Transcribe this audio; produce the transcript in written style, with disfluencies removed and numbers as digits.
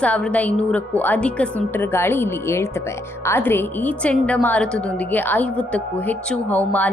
1200ಕ್ಕೂ ಅಧಿಕ ಸುಂಟರಗಾಳಿ ಇಲ್ಲಿ ಏಳ್ತವೆ. ಆದರೆ ಈ ಚಂಡಮಾರುತದೊಂದಿಗೆ 50ಕ್ಕೂ ಹೆಚ್ಚು ಹವಾಮಾನ.